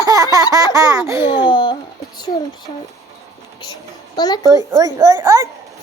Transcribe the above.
Bu. Uçuyorum şu an. Bana Oy oy oy oy.